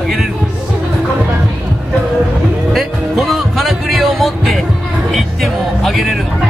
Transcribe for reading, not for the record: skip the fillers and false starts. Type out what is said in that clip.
あげれるの？え、このからくりを持って行ってもあげれるの？